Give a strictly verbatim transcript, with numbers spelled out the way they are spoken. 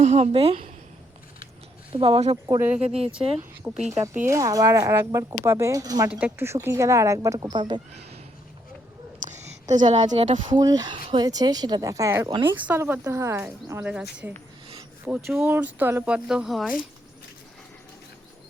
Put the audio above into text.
হবে। তো বাবা সব করে রেখে দিয়েছে কুপিয়ে কাপিয়ে, আবার আর একবার কোপাবে, মাটিটা একটু শুকিয়ে গেলে আর একবার কোপাবে। তো চলো আজকে একটা ফুল হয়েছে সেটা দেখায়। আর অনেক স্থলপদ্ম হয় আমাদের কাছে, প্রচুর স্থলপদ্ম হয়।